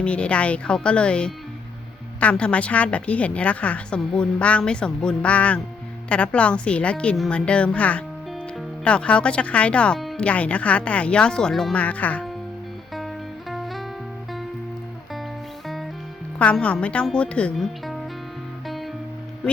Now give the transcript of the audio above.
มีใดๆเขาก็เลย ตามธรรมชาติแบบที่เห็นเนี่ยแหละค่ะ สมบูรณ์บ้างไม่สมบูรณ์บ้าง แต่รับรองสีและกลิ่นเหมือนเดิมค่ะ ดอกเขาก็จะคล้ายดอกใหญ่นะคะ แต่ย่อส่วนลงมาค่ะ ความหอมไม่ต้องพูดถึง